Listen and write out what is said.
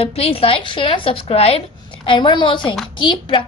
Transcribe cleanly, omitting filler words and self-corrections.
Please like, share and subscribe. And one more thing, keep practicing.